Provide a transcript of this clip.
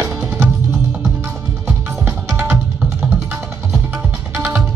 (no speech)